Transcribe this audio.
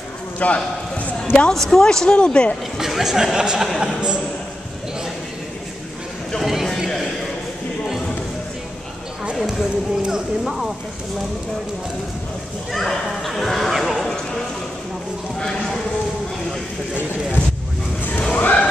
Try it. Don't squish a little bit. I am going to be in my office at 11:30. I'll be at 5:30, and I'll be back in my office.